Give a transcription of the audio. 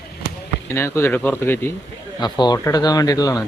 പിന്നെ കുതിരയുടെ പുറത്ത് കയറ്റി ആ ഫോട്ടോ എടുക്കാൻ വേണ്ടിയിട്ടുള്ളതാണ്.